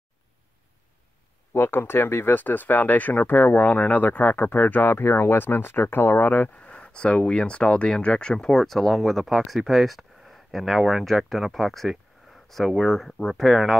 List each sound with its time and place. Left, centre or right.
1.5 s speech: left
6.7 s a sound: centre
7.2 s speech: centre